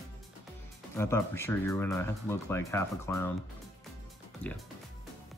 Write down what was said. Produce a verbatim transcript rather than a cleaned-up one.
I thought for sure you were gonna look like half a clown. Yeah.